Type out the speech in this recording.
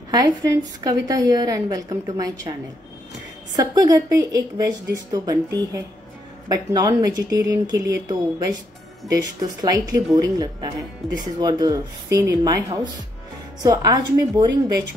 Hi friends, Kavita here and welcome to my channel. सबके घर पे एक वेज डिश तो बनती है, but non vegetarian के लिए तो वेज डिश तो स्लाइटली बोरिंग लगता है। This is what the scene in my house. So आज मैं बोरिंग वेज